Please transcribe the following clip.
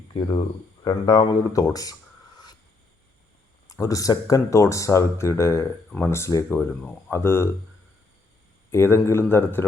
ഒരു രണ്ടാമതൊരു തോട്ട്സ്, ഒരു സെക്കൻഡ് തോട്ട്സ് ആ വ്യക്തിയുടെ മനസ്സിലേക്ക് വരുന്നു. അത് ഏതെങ്കിലും തരത്തിലുള്ള.